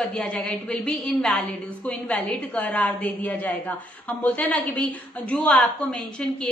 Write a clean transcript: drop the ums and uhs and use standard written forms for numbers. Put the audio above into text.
दिया जाएगा, it will be invalid, उसको इनवैलिड करार दे दिया जाएगा। हम बोलते हैं ना कि भाई जो आपको मेंशन किए।